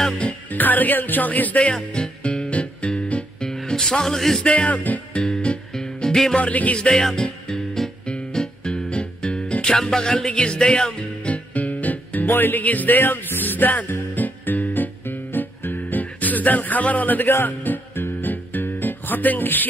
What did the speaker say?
Qarigan chog'ingizda ham, sog'lig'ingizda ham, bemorligingizda ham, kambag'alligingizda ham, boyligingizda ham sizdan xabar oladigan xotin kishi.